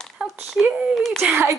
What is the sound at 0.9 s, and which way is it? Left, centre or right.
Speech, centre.